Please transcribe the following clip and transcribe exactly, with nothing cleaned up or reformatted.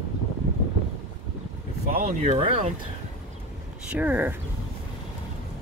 They're following you around. Sure.